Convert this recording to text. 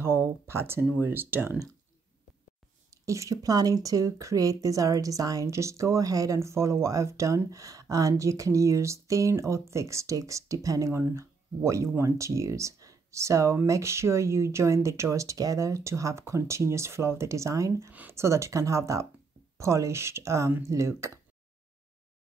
Whole pattern was done. If you're planning to create this Arrhae design, just go ahead and follow what I've done, and you can use thin or thick sticks depending on what you want to use. So make sure you join the drawers together to have continuous flow of the design so that you can have that polished look.